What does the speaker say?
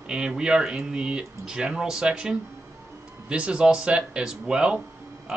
And we are in the general section. This is all set as well.